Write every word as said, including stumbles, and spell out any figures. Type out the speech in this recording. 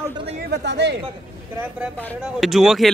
तो ये बता दे। जुआ खेल।